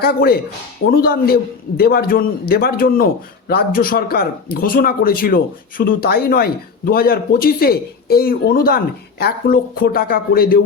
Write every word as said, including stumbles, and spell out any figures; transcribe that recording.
করে অনুদান দেবার জন্য দেবার জন্য রাজ্য সরকার ঘোষণা করেছিল। শুধু তাই নয়, দু হাজার পঁচিশে এই অনুদান এক লক্ষ টাকা করে দেও।